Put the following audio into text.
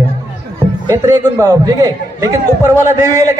एतरे गुण भाव, ठीक है, लेकिन ऊपर वाला देवी।